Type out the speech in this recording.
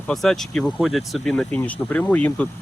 Фасадчики виходять собі на фінішну пряму. Їм тут.